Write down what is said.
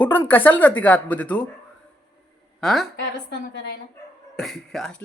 कुठून कशाला जाते का आतमध्ये तू? हा. कारस्थान करायला. असले.